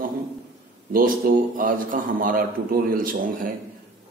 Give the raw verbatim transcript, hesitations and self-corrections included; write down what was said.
हूँ। दोस्तों, आज का हमारा ट्यूटोरियल सॉन्ग है।